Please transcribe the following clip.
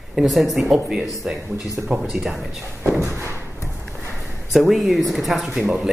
In a sense, the obvious thing, which is the property damage. So we use catastrophe modelling.